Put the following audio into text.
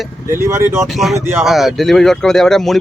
delivery.com এ দেওয়া হবে। হ্যাঁ, delivery.com দেওয়া হবে। এটা।